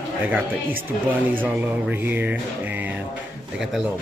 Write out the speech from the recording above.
They got the Easter bunnies all over here, and they got that little